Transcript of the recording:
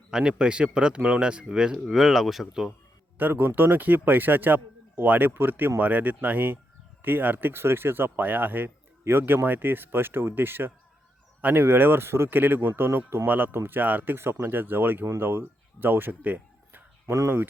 आणि पैसे परत मिळवण्यास वेळ लागू शकतो. तर गुंतवणूक ही पैशाच्या वाढीपुरती मर्यादित नाही, ती आर्थिक सुरक्षेचा पाया आहे. योग्य माहिती, स्पष्ट उद्देश आणि वेळेवर सुरू केलेली गुंतवणूक तुम्हाला तुमच्या आर्थिक स्वप्नांच्या जवळ घेऊन जाऊ शकते. म्हणून.